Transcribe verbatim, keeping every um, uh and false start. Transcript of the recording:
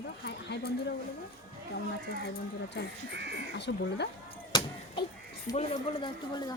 High high বন্ধুরা বলে দাও, কেমন আছে হাই বন্ধুরা, চল আসো বলে দাও, বলে দাও, বলে দাও, একটু বলে দাও।